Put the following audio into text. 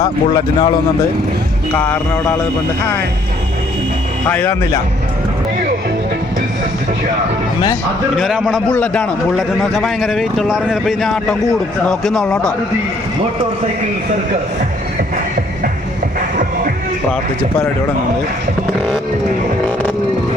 ബുള്ളറ്റിന് ആൾ വന്നിട്ടുണ്ട്. കാറിനവിടെ ആൾ ഉണ്ട്. Hi hi തന്നില്ല. അമ്മേ, ഇനി വരാൻ പോണ ബുള്ളറ്റാണ്. ബുള്ളറ്റ് എന്ന് വെച്ചാൽ ഭയങ്കര വെയിറ്റ് ഉള്ള ചിലപ്പോൾ ഇനി ആട്ടം കൂടും. നോക്കി നോളണം കേട്ടോ. Motor cycle circus. പ്രാർത്ഥിച്ച് പരിപാടി തുടങ്ങുന്നുണ്ട്.